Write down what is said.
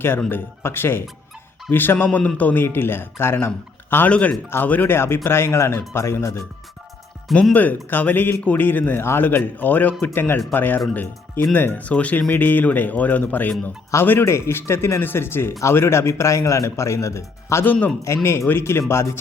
റുണ്ട്. പക്ഷേ വിഷമമൊന്നും തോന്നിയിട്ടില്ല. കാരണം ആളുകൾ അവരുടെ അഭിപ്രായങ്ങളാണ് പറയുന്നത്. മുമ്പ് കവലയിൽ കൂടിയിരുന്ന് ആളുകൾ ഓരോ കുറ്റങ്ങൾ പറയാറുണ്ട്. ഇന്ന് സോഷ്യൽ മീഡിയയിലൂടെ ഓരോന്ന് പറയുന്നു. അവരുടെ ഇഷ്ടത്തിനനുസരിച്ച് അവരുടെ അഭിപ്രായങ്ങളാണ് പറയുന്നത്. അതൊന്നും എന്നെ ഒരിക്കലും ബാധിച്ചിട്ടില്ല.